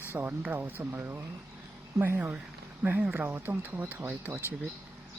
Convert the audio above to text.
สอนเราเสมอ ไม่ให้เราต้องท้อถอยต่อชีวิต